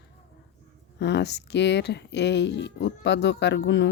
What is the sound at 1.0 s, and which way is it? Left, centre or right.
Speech, left.